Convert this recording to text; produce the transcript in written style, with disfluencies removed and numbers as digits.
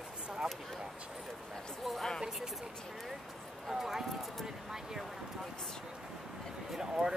I'll keep it on. It doesn't matter. Will our voices still be heard, or do I need to put it in my ear when I'm talking? In order.